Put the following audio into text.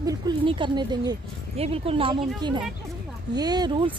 बिल्कुल नहीं करने देंगे, ये बिल्कुल नामुमकिन है, ये रूल्स।